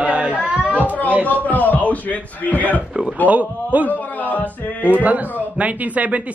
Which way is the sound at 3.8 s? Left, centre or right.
Left.